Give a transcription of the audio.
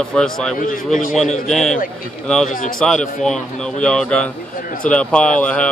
First, like, we just really won this game, and I was just excited for him. You know, we all got into that pile at